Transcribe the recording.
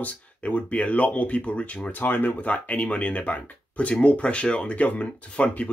There would be a lot more people reaching retirement without any money in their bank, putting more pressure on the government to fund people's